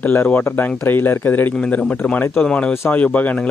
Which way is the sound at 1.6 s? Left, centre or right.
Left.